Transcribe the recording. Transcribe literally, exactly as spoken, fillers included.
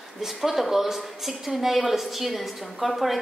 These protocols seek to enable students to incorporate